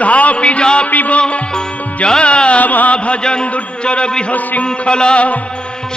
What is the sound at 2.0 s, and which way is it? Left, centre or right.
Music, left.